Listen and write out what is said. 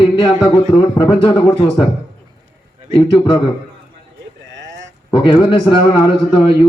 India అంతా కూడా, ప్రపంచం అంతా కూడా చూస్తారు యూట్యూబ్ ప్రోగ్రామ్. ఒక అవేర్నెస్ రావాలని ఆలోచనతో.